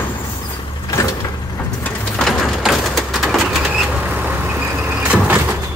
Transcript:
(no speech)